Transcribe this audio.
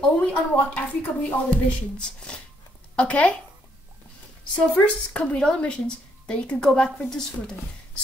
Only unlocked after you complete all the missions. Okay? So first, complete all the missions, then you can go back for this further.